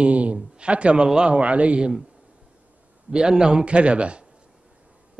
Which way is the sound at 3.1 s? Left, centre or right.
Centre.